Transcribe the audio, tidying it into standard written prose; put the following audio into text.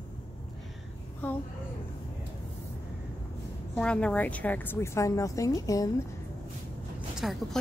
Well, we're on the right track because we find nothing in Target.